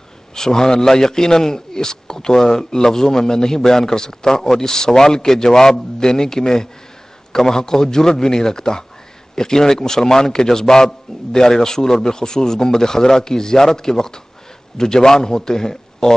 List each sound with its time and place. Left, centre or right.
0.3 s a man's voice: centre